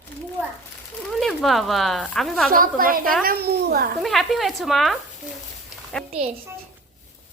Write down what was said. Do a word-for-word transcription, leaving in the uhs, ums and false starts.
ওরে বাবা, আমি ভাবলাম তোমারটা। তুমি হ্যাপি হয়েছো মা? টেস্ট।